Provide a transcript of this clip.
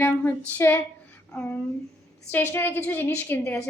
হচ্ছে স্টেশনারি কিছু জিনিস কিনতে গেছে।